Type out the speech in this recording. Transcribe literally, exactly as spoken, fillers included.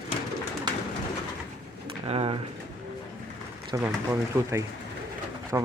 A, co wam powiem tutaj? Co